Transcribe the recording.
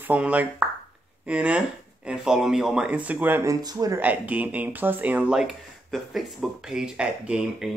Phone like, you know, and follow me on my Instagram and Twitter @gameaimplus, and like the Facebook page at Game Aim.